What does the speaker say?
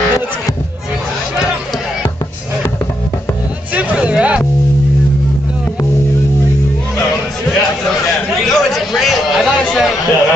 That's it for the rap. No, it's great. I gotta say. Yeah.